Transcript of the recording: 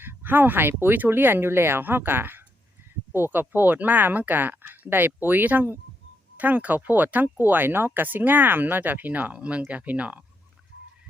เฮาให้ปุ๋ยทุเรียนอยู่แล้ว เฮาก็ปลูกข้าวโพดมา มันก็ได้ปุ๋ยทั้งข้าวโพดทั้งกล้วยเนาะ ก็สิงามเนาะจ้ะพี่น้อง เบิ่งจ้ะพี่น้อง